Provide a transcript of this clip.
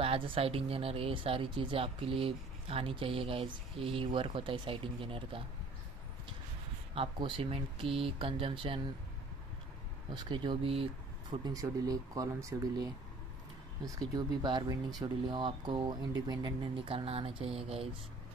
As a site engineer ये सारी चीज़ें आपके लिए आनी चाहिए गाइज। यही वर्क होता है साइट इंजीनियर का। आपको सीमेंट की कंजम्पशन, उसके जो भी फुटिंग शेड्यूल है, कॉलम शेड्यूल है, उसके जो भी बार बेंडिंग शेड्यूल है, वो आपको इंडिपेंडेंटली निकालना आना चाहिए गाइज।